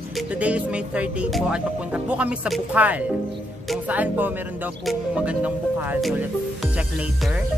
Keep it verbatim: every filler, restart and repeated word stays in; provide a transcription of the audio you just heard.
Today is my third day po at papunta po kami sa Bukal. Kung saan po meron daw pong magandang bukal. So let's check later.